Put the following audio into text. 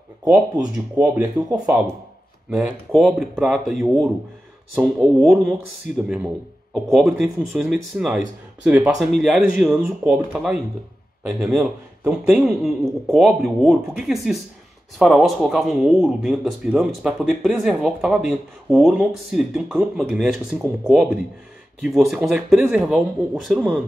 Copos de cobre é aquilo que eu falo, né? Cobre, prata e ouro são. O ouro não oxida, meu irmão. O cobre tem funções medicinais. Você vê, passa milhares de anos, o cobre está lá ainda. Tá entendendo? Então tem o cobre, o ouro. Por que que esses faraós colocavam ouro dentro das pirâmides? Para poder preservar o que está lá dentro. O ouro não oxida, ele tem um campo magnético, assim como o cobre, que você consegue preservar o ser humano.